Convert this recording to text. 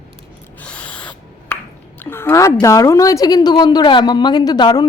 হ্যাঁ, দারুণ হয়েছে কিন্তু বন্ধুরা, মাম্মা কিন্তু দারুণ।